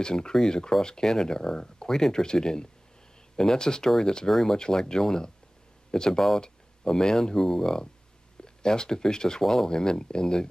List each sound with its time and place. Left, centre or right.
0.0 s speech: centre